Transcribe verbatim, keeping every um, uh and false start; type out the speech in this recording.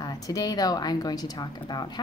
Uh, today, though, I'm going to talk about